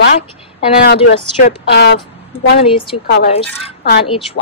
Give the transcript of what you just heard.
Black, and then I'll do a strip of one of these two colors on each one.